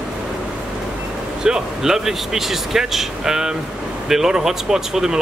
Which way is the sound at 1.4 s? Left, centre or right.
Centre.